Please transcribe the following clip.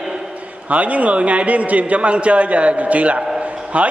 Hỡi những người ngày đêm chìm trong ăn chơi và trụy lạc, hỡi.